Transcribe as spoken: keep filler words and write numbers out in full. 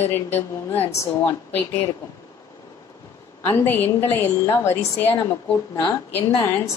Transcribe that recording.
ரெண்டு, மூணு and so on போயிட்டே இருக்கும். அந்த எண்களை எல்லாம் வரிசையாக நம்ம கூட்டினா என்ன ஆன்சர்?